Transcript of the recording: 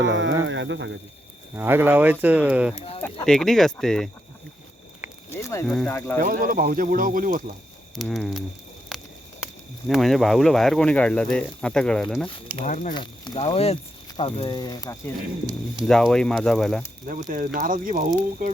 ना? यायला सांगायची. आग लावायचं टेक्निक असते. तेव्हाच मला भाऊच्या बुडावर कोणी बसला. नाही, म्हणजे भाऊला बाहेर कोणी काढला ते आता कळालं ना. बाहेर ना का? जावयच. जावई माझा भला. नाही, मग ते नाराजगी भाऊकडून.